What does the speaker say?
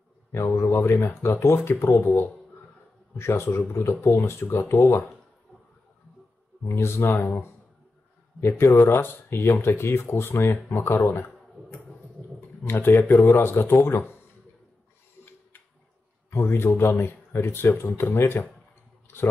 Я уже во время готовки пробовал. Сейчас уже блюдо полностью готово. Не знаю. Я первый раз ем такие вкусные макароны. Это я первый раз готовлю. Увидел данный рецепт в интернете.